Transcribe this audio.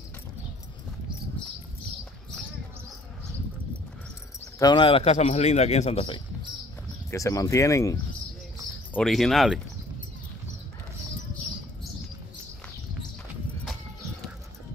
Esta es una de las casas más lindas aquí en Santa Fe, que se mantienen originales.